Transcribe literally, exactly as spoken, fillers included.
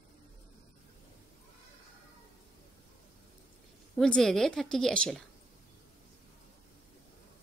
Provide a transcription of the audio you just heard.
والزيادات هبتدي اشيلها.